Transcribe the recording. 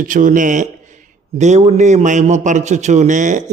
దేవుణ్ణి మహిమపరచుచూనే.